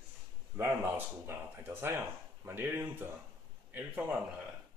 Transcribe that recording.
Värmlandsskogarna tänkte jag säga. Men det är det ju inte. Är vi från Värmland eller?